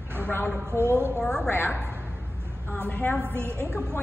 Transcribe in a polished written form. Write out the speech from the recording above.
Around a pole or a rack. Have the Anchorpoint